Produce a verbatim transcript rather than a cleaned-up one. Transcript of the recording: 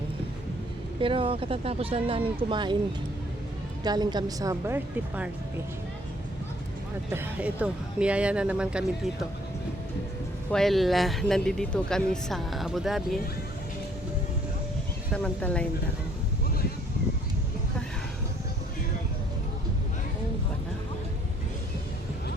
Pero katatapos lang namin kumain. Galing kami sa birthday party. At uh, ito, niyaya na naman kami dito. While uh, nandito kami sa Abu Dhabi, samantalahin daw. Ah. Ayun pala.